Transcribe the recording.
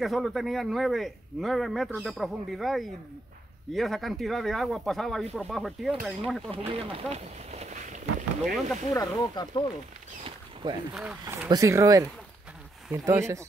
Que solo tenía 9 metros de profundidad y esa cantidad de agua pasaba ahí por bajo de tierra y no se consumía en las casas. Lo bueno que pura roca, todo. Bueno, pues sí, Robert. ¿Y entonces?